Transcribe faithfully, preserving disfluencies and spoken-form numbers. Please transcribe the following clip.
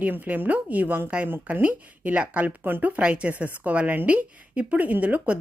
Medium ఫ్లేమ్లో ఈ వంకాయ ముక్కల్ని ఇలా కలుపుకుంటూ ఫ్రై చేసేసుకోవాలండి. ఇప్పుడు ఇందులో కొద్ది